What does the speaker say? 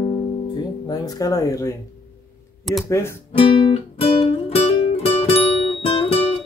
¿Sí? La misma escala de re. Y después.